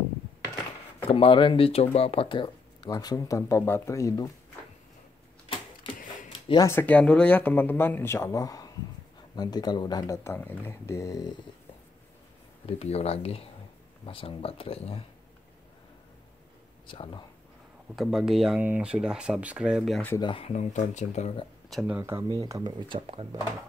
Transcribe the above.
Kemarin dicoba pakai langsung tanpa baterai hidup. Ya, sekian dulu ya teman-teman. Insya Allah nanti kalau udah datang ini di review lagi masang baterainya, insya Allah. Oke, bagi yang sudah subscribe, yang sudah nonton channel kami, kami ucapkan banyak.